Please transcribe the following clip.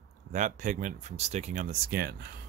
that pigment from sticking on the skin.